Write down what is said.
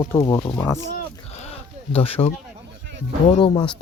কত বড় মাছ দর্শক, বড় মাছ।